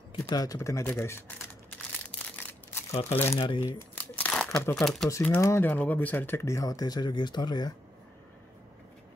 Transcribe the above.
Kita cepetin aja guys. Kalau kalian nyari kartu-kartu single, jangan lupa bisa dicek di HOTC Yu-Gi-Oh Store ya.